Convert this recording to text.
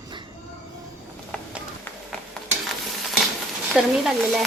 तर मी लागलेले.